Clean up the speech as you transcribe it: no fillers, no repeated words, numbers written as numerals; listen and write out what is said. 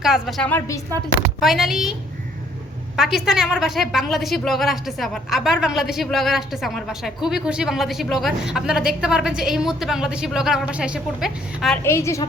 কাজ বাসা আমার বিছনা। ফাইনালি পাকিস্তানে আমার বাসায় বাংলাদেশি ব্লগার আসতেছে, আবার আবার বাংলাদেশি ব্লগার আসতেছে আমার বাসায়। খুবই খুশি বাংলাদেশি ব্লগার। আপনারা দেখতে পারবেন যে এই মুহূর্তে বাংলাদেশি ব্লগার আমার বাসায় এসে পড়বে। আর এই যে সব।